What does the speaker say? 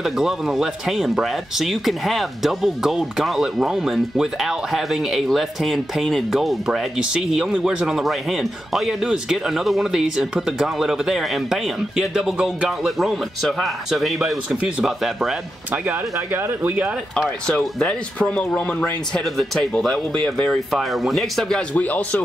The glove on the left hand, Brad. So you can have double gold gauntlet Roman without having a left hand painted gold, Brad. You see, he only wears it on the right hand. All you gotta do is get another one of these and put the gauntlet over there, and bam, you have double gold gauntlet Roman. So hi. So if anybody was confused about that, Brad, I got it, I got it, we got it. All right, so that is promo Roman Reigns head of the table. That will be a very fire one. Next up, guys, we also